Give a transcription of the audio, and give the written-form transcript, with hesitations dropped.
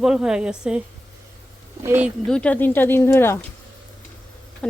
হয়ে গেছে এই দুইটা তিনটা দিন ধরে।